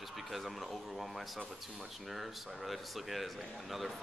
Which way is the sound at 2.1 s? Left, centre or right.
Centre.